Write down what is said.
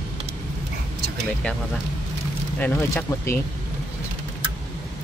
Thì mới kéo nó ra. Cái này nó hơi chắc một tí.